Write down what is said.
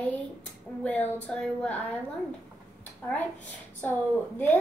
will tell you what I learned. Alright, so this.